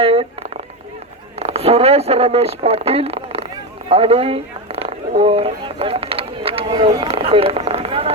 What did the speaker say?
आहेत सुरेश रमेश पाटील आणि.